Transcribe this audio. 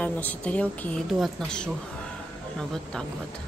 Наши тарелки и еду отношу. Вот так вот.